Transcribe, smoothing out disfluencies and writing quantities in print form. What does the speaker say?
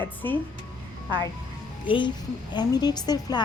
গেছি। আর এই এমিরেটসের।